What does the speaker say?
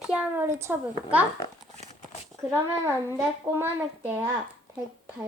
피아노를 쳐볼까? 그러면 안 돼, 꼬마 늑대야.